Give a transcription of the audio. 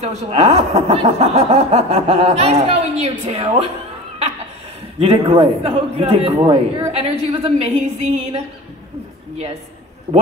Social. Nice going, you two. You did great. So good. You did great. Your energy was amazing. Yes.